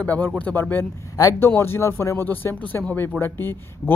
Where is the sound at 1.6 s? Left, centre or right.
Left.